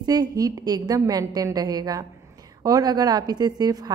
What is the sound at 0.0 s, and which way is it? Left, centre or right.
A woman's voice, centre.